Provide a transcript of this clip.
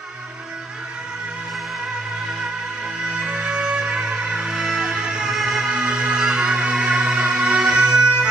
(no speech)